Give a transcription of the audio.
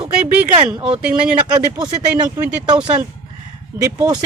Kaibigan, o tingnan nyo, nakadeposit tayo ng 20,000 deposit.